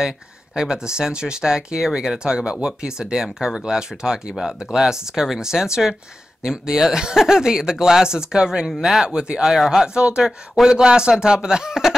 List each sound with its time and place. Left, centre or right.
0.6 s speech: centre